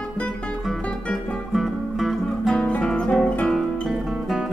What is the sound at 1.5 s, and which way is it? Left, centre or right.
Music, centre.